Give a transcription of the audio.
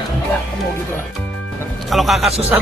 Nggak ketemu gitu lah. Kalau kakak susah.